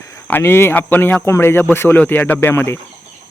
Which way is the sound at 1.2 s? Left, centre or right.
Left.